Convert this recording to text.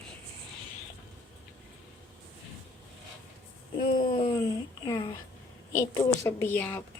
นู่น นี่ตู้เสบียงครับ